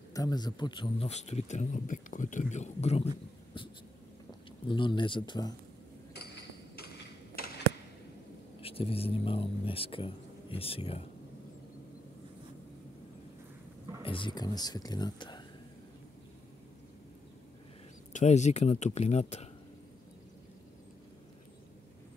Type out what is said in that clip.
Там е започнал нов строителен обект, който е бил огромен. Но не за това ще ви занимавам днеска и сега. Езика на светлината. Това е езика на топлината.